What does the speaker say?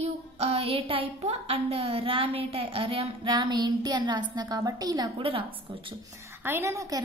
A type and RAM A RAM ఏంటి అని రాస్తున్నా కాబట్టి ఇలా కూడా రాసుకోవచ్చు. అయినా నాకు.